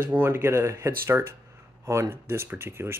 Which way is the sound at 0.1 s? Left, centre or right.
Right.